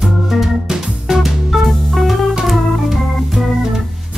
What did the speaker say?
(no speech)